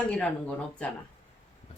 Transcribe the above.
이라는 건 없잖아.